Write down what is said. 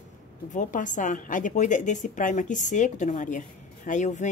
Vou passar. Aí depois desse primer aqui seco, Dona Maria, aí eu venho.